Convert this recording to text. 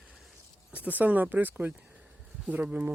Стосовно оприскувань, зробимо.